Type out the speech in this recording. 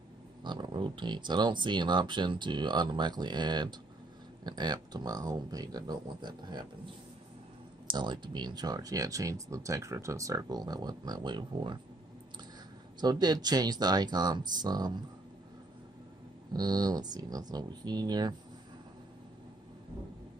Auto rotates. I don't see an option to automatically add an app to my home page. I don't want that to happen. I like to be in charge. Yeah, change the texture to a circle. That wasn't that way before. So it did change the icon some. Let's see, nothing over here.